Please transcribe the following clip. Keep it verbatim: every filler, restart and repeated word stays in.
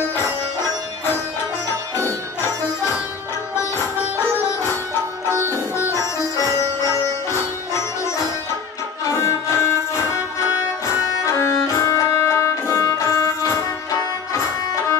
(no speech)